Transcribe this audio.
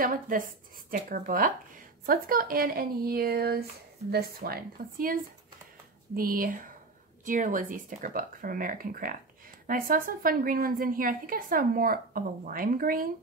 Done with this sticker book. So let's go in and use this one. Let's use the Dear Lizzy sticker book from American Craft. And I saw some fun green ones in here. I think I saw more of a lime green.